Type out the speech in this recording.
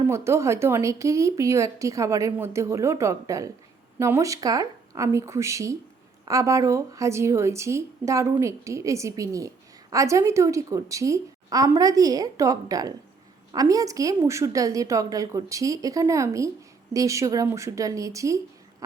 মতো হয়তো অনেকেরই প্রিয় একটি খাবারের মধ্যে হলো টক ডাল। নমস্কার, আমি খুশি, আবারও হাজির হয়েছি দারুণ একটি রেসিপি নিয়ে। আজ আমি তৈরি করছি আমড়া দিয়ে টক ডাল। আমি আজকে মুসুর ডাল দিয়ে টক ডাল করছি। এখানে আমি 150 গ্রাম মুসুর ডাল নিয়েছি।